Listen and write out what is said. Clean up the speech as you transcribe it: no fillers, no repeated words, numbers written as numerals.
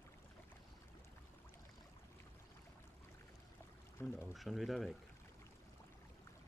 Und auch schon wieder weg.